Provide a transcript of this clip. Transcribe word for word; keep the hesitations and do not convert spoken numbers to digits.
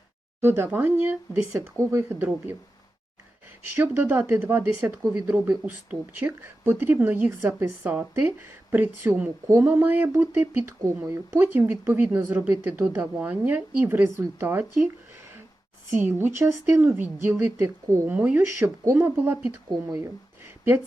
Додавання десяткових дробів. Щоб додати два десяткові дроби у стовпчик, потрібно їх записати, при цьому кома має бути під комою. Потім, відповідно, зробити додавання і в результаті цілу частину відділити комою, щоб кома була під комою.